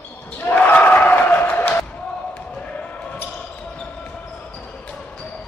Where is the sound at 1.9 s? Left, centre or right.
Left.